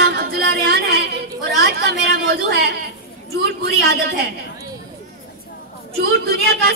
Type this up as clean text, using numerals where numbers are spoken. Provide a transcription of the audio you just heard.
नाम अब्दुल्ला रेहान है और आज का मेरा मौजू है झूठ बुरी आदत है। झूठ दुनिया का।